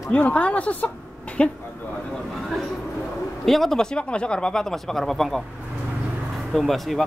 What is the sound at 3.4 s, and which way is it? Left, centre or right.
Speech, centre.